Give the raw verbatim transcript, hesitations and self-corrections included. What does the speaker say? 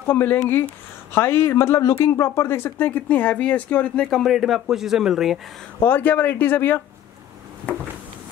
आपको मिलेंगी। हाई मतलब लुकिंग प्रॉपर देख सकते हैं कितनी हैवी है इसकी, और इतने कम रेट में आपको चीज़ें मिल रही हैं। और क्या वैरायटीज़ है भैया?